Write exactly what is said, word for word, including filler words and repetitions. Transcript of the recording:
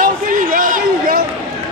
There you go, there you go.